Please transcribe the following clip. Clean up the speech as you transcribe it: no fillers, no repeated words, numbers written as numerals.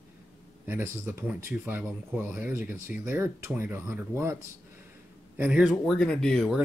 And this is the 0.25 ohm coil head, as you can see there, 20 to 100 watts. And here's what we're going to do. We're